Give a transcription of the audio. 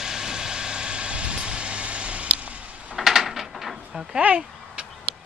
Okay.